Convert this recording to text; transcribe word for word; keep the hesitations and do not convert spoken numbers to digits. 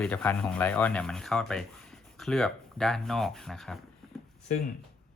ลิตภัณฑ์ของ Lion เนี่ยมันเข้าไปเคลือบด้านนอกนะครับ ซึ่ง